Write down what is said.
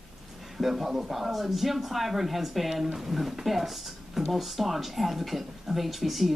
Those policies. Well, and Jim Clyburn has been the best, the most staunch advocate of HBCUs.